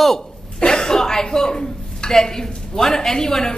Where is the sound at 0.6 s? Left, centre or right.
Left.